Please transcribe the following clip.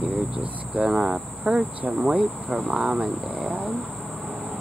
You're just gonna perch and wait for Mom and Dad.